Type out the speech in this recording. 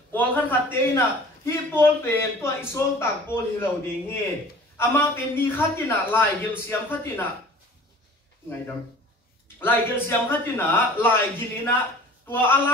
Pawlkhat khatte in ah hih Paul pen tua i sawltak Paul hi lo ding hi. Amah pen mi khat in ah, laigelh siam khat in ah, ngaidam, laigelh siam khat in ah laigilh in ah, tua a